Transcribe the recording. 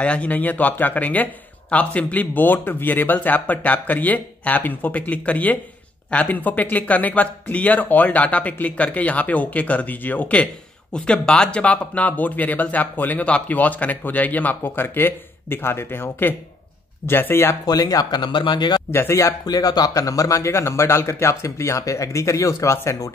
आया ही नहीं है। तो आप क्या करेंगे, आप simply boat wearables app पर टैप करिए, ऐप इन्फो पे क्लिक करिए। ऐप इन्फो पे क्लिक करने के बाद clear all data पे क्लिक करके यहाँ पे ओके कर दीजिए। ओके, उसके बाद जब आप अपना boat wearables app खोलेंगे तो आपकी वॉच कनेक्ट हो जाएगी। हम आपको करके दिखा देते हैं। ओके, जैसे ही ऐप खोलेंगे आपका नंबर मांगेगा, जैसे ही ऐप खुलेगा तो आपका नंबर मांगेगा, नंबर डाल करके आप सिंपली यहाँ पे एग्री करिए। उसके बाद सेंड।